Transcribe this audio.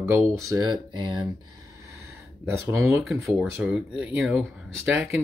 Goal set, and that's what I'm looking for. So, you know, stacking.